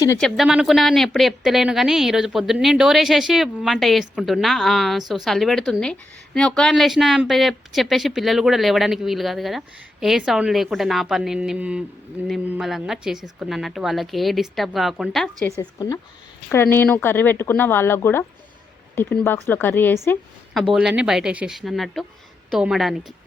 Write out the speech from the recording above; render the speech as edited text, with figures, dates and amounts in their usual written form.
చిన్న చెప్దాం అనుకున్నా కానీ ఎప్పుడు చెప్తలేను. కానీ ఈరోజు పొద్దున్న నేను డోర్ వేసేసి వంట చేసుకుంటున్నా. సో చలి పెడుతుంది. నేను ఒక్కదాన్ని లేచిన చెప్పేసి పిల్లలు కూడా లేవడానికి వీలు కాదు కదా. ఏ సౌండ్ లేకుండా నా పని నేను నిమ్మలంగా చేసేసుకున్నా అన్నట్టు, వాళ్ళకి ఏ డిస్టర్బ్ కాకుండా చేసేసుకున్నా. ఇక్కడ నేను కర్రీ పెట్టుకున్న, వాళ్ళకు కూడా టిఫిన్ బాక్స్లో కర్రీ వేసి ఆ బౌల్లన్నీ బయట వేసేసిన అన్నట్టు తోమడానికి.